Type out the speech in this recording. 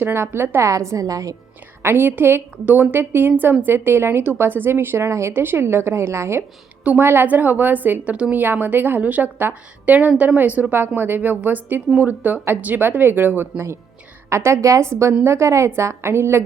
आपलं तयार झालं आहे. आणि इथे 2 ते 3 चमचे तेल आणि तुपाचं जे मिश्रण आहे ते शिल्लक राहिलं आहे. तुम्हाला जर हवं असेल तर तुम्ही यामध्ये घालू शकता. ते नंतर म्हैसूर पाकमध्ये व्यवस्थित मुरतं, अजिबात वेगळं होत नाही. आता गॅस बंद करायचा आणि.